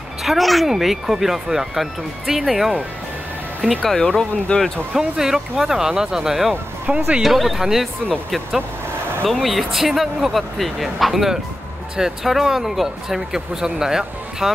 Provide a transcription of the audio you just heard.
촬영용 메이크업이라서 약간 좀 진해요. 그니까 여러분들 저 평소에 이렇게 화장 안 하잖아요. 평소에 이러고 다닐 순 없겠죠? 너무 이게 진한 것 같아 이게. 오늘 제 촬영하는 거 재밌게 보셨나요? 다음.